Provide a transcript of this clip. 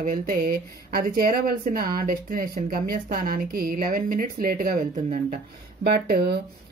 వెళ్తే అది చేరవలసిన డెస్టినేషన్, గమ్యస్థానానికి 11 మినిట్స్ లేట్గా వెళ్తుందంట. బట్